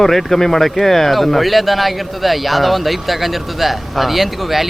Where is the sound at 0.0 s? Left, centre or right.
Centre.